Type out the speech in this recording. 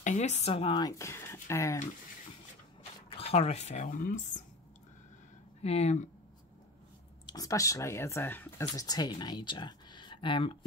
I used to like horror films, especially as a teenager.